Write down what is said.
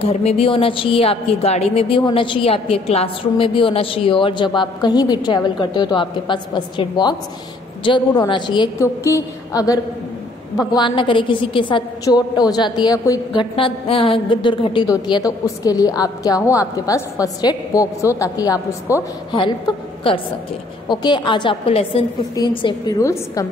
घर में भी होना चाहिए, आपकी गाड़ी में भी होना चाहिए, आपके क्लासरूम में भी होना चाहिए, और जब आप कहीं भी ट्रैवल करते हो तो आपके पास first aid box ज़रूर होना चाहिए, क्योंकि अगर भगवान ना करे किसी के साथ चोट हो जाती है, कोई घटना दुर्घटित होती है, तो उसके लिए आप क्या हो, आपके पास first aid box हो ताकि आप उसको हेल्प कर सके। ओके, आज आपको lesson 15 safety rules.